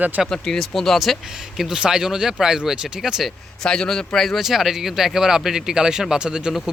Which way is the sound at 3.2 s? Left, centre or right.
Centre.